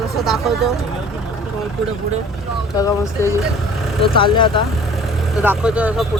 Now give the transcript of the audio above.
असं दाखवतो तुम्हाला पुढे पुढे बघा मस्त. तर चालले आता, तर दाखवतो असं पुढे.